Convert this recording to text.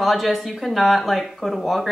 You cannot like go to Walgreens.